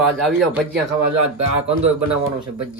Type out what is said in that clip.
આજ આવી જાઓ ભજીયા ખાવા. જો આજ આ કંદોય બનાવવાનો છે ભજીયા.